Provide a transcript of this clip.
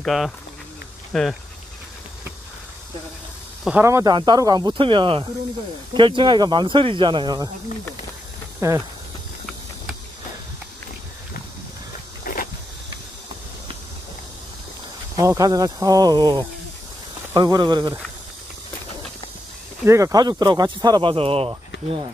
그러니까, 예. 또 사람한테 안 따르고 안 붙으면 결정하기가 망설이잖아요. 예. 가자, 가자. 그래, 그래, 그래. 얘가 가족들하고 같이 살아봐서. 예.